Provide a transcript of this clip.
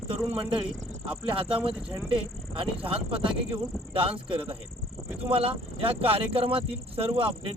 तरुण मंडळी आपल्या हातामध्ये झेंडे आणि झांज पताके घेऊन डान्स करत आहेत. मी तुम्हाला या कार्यक्रमातील सर्व अपडेट.